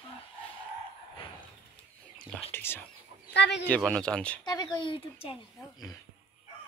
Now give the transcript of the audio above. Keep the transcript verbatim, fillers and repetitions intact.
ल ठिक छ। के भन्न चाहन्छ? तपाईँको युट्युब च्यानल हो।